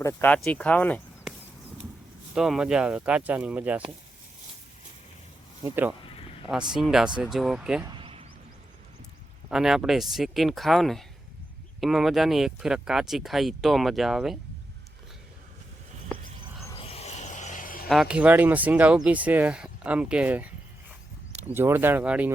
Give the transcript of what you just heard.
આપણે કાચી ખાવ ને તો મજા આવે, કાચાની મજા છે. મિત્રો, આ શીંગા છે, જુઓ કે, અને આપણે શેકીને ખાવ ને એમાં મજા નહીં, એક ફેરા કાચી ખાઈ તો મજા આવે. આખી વાડીમાં શીંગા ઊભી છે, આમ કે જોરદાર વાડીનું.